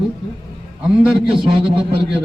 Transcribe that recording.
అందరికీ స్వాగతం పలికే.